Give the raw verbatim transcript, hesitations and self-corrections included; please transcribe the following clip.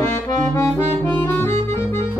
(no speech)